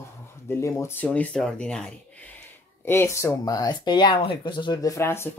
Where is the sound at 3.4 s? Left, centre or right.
Left.